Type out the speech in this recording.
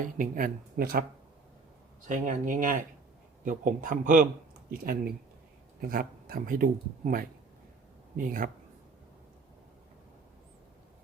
หนึ่งอันนะครับ ใช้งานง่ายๆ เดี๋ยวผมทำเพิ่มอีกอันหนึ่ง นะครับทำให้ดูใหม่ นี่ครับ